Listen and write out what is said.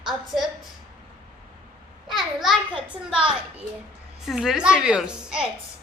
Atıp yani like atın daha iyi. Sizleri seviyoruz. Like atın. Evet.